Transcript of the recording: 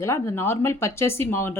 அது நார்மல் பச்சரிசி மாவுன்ற.